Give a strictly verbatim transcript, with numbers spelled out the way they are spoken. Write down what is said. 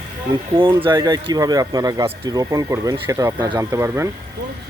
এবং কোন জায়গায় কিভাবে আপনারা গাছটি রোপণ করবেন সেটা আপনারা জানতে পারবেন।